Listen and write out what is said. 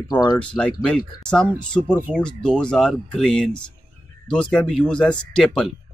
Products like milk. Some superfoods, those are grains. Those can be used as staple.